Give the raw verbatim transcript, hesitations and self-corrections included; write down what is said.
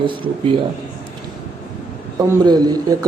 રૂપિયા. અમરેલી એક.